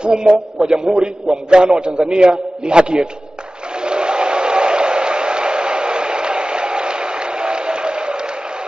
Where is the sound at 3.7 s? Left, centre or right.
Right.